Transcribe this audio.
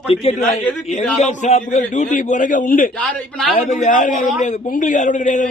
Ticket எங்க ஸ்டாஃப்கள் duty போறதுக்கு உண்டு. யாரும் கேட்க முடியாது. உங்களுக்கு யாரோட கிடையாது.